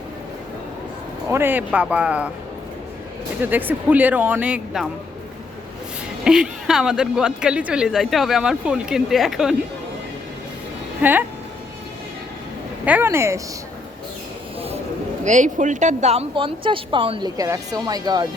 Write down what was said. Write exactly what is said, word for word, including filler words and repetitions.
ওরে বাবা, এটা দেখছি ফুলের অনেক দাম। আমাদের গদখালি চলে যাইতে হবে আমার ফুল কিনতে এখন। হ্যাঁ হ্যাঁ গণেশ, এই ফুলটার দাম পঞ্চাশ পাউন্ড লিখে রাখছে। ও মাই গড।